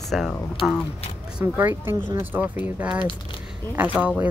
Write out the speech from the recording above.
So some great things in the store for you guys. As always.